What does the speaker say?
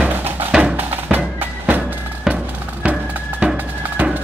(no speech)